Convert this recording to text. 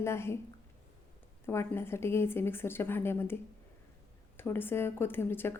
आहे. वाटण्यासाठी घ्यायचे मिक्सरच्या भांड्यामध्ये. थोडंसं कोथिंबीरच्या.